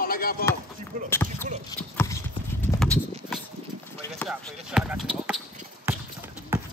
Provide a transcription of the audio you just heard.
I got ball. She pull up. She pull up. Play that shot. Play that shot. I got you.